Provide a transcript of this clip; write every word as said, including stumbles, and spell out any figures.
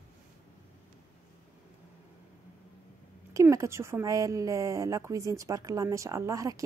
كما كتشوفوا معايا la cuisine تبارك الله ما شاء الله راه.